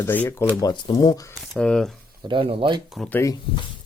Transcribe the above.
Дає колебатися. Тому реально лайк, крутий.